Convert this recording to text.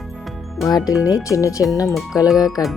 వాటిల్ని చిన్న చిన్న ముక్కలుగా కట్.